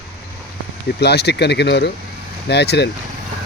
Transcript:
ఈ plastic కనికినోరు natural.